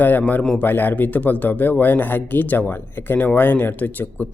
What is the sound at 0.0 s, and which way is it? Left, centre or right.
Speech, left.